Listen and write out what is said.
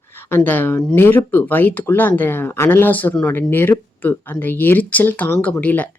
அந்த நெருப்பு வயிற்றுக்குள்ளே அந்த அனலாசுரனோட நெருப்பு, அந்த எரிச்சல் தாங்க முடியல.